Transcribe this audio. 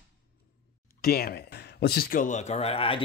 Damn it. Let's just go look. All right, I